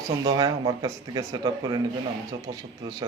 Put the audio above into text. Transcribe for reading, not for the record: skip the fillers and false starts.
পছন্দ হয় আমার কাছ থেকে সেট আপ করে নেবেন, আমি যথাসাধ্য।